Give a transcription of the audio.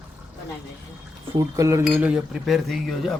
બનાવી છે. Food colour જોઈ લો, જે પ્રિપેર થઈ ગયો છે.